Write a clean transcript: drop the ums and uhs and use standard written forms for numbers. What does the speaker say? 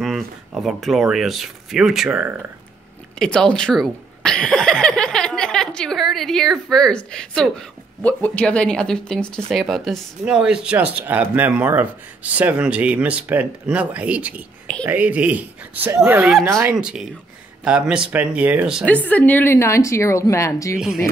Of a glorious future. It's all true. And you heard it here first. So, what, do you have any other things to say about this? No, it's just a memoir of 70 misspent, no, 80. 80, nearly 90 misspent years. This is a nearly 90-year-old man. Do you believe?